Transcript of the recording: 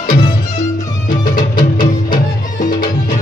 (no speech)